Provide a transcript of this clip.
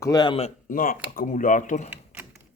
Клеми на акумулятор.